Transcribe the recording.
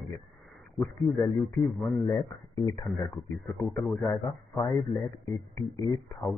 उसकी वैल्यू थी 1,00,800 रुपीज, तो टोटल हो जाएगा 5,88,000।